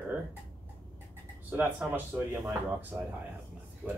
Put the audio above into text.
So that's how much sodium hydroxide I have left.